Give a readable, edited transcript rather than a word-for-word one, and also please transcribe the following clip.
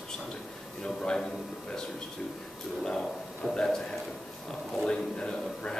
Or something, you know, bribing the professors to allow that to happen, calling perhaps.